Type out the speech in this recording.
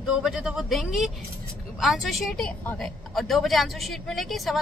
2 बजे तो वो देंगी आंसर शीट ही आ गए, और 2 बजे आंसर शीट मिलेगी, 2:15।